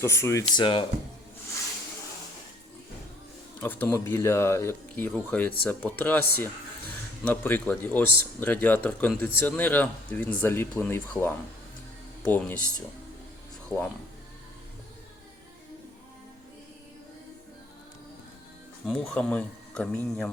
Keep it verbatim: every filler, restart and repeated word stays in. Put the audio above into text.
Стосується автомобіля, який рухається по трасі. На прикладі, ось радіатор кондиціонера, він заліплений в хлам. Повністю в хлам. Мухами, камінням.